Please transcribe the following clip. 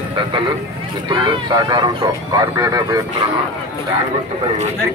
పెద్దలు, మిత్రులు సహకారంతో కార్పొరేటర్ అభ్యర్థులను ఫ్యాన్ గుర్తుపై వేసి.